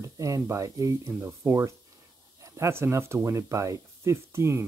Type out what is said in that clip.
And by 8 in the fourth. And that's enough to win it by 15.